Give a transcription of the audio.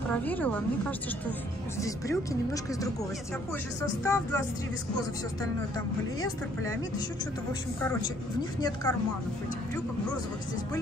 Проверила, мне кажется, что здесь брюки немножко из другого стиля. Такой же состав, 23 вискоза, все остальное там полиэстер, полиамид, еще что-то. В общем, короче, в них нет карманов, в этих брюках, в розовых здесь были.